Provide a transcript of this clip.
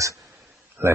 La